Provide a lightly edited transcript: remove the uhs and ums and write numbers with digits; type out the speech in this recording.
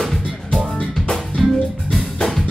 (no speech)